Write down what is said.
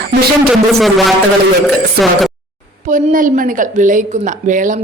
Mission 24 വാർത്തകളിലേക്ക് സ്വാഗതം. പൊന്നൽമണികൾ വിളയിക്കുന്ന വേളം.